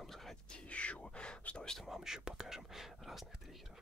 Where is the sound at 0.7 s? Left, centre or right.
Centre.